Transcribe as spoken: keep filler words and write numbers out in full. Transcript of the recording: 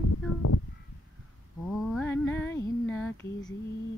O ana ina kizi.